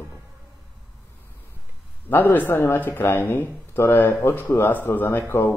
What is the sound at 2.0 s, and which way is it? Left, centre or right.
A man's voice, left.